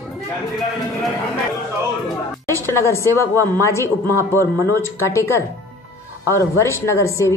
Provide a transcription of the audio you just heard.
वरिष्ठ नगर सेवक व माजी उपमहापौर मनोज काटेकर और वरिष्ठ नगर सेविका।